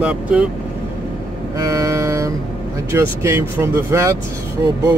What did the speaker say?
Up to. I just came from the vet for both.